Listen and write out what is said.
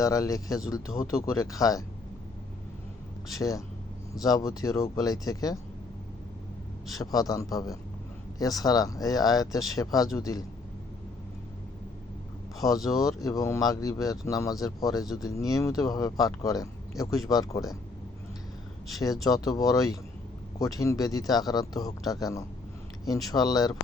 দ্বারা লিখে যদি ধৌত করে খায়, সে যাবতীয় রোগবালাই থেকে শেফা দান পাবে। এছাড়া এই আয়াতের শেফা যদি ফজর এবং মাগরিবের নামাজের পরে যদি নিয়মিতভাবে পাঠ করে 21 বার করে, সে যত বড়ই কঠিন ব্যাধিতে আক্রান্ত হোক না কেন, ইনশাআল্লাহ এর।